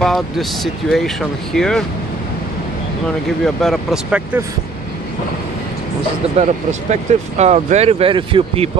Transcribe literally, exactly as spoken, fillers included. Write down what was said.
About this situation here. I'm gonna give you a better perspective. This is the better perspective. Uh, very, very few people.